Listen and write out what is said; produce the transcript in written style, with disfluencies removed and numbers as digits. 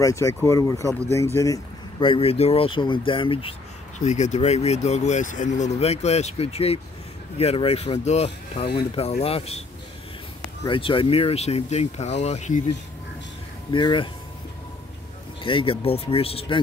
Right side quarter with a couple of dings in it. Right rear door also undamaged. So you got the right rear door glass and the little vent glass, good shape. You got a right front door, power window, power locks. Right side mirror, same thing, power, heated mirror. Okay, you got both rear suspension.